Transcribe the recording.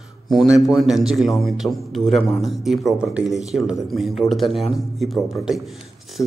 3.5 കിലോമീറ്ററും ദൂരമാണ് ഈ പ്രോപ്പർട്ടിയിലേക്ക് ഉള്ളത്. മെയിൻ റോഡ് തന്നെയാണ് ഈ പ്രോപ്പർട്ടി.